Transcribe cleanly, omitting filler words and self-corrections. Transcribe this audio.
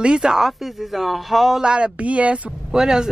Leasing office is a whole lot of BS. What else?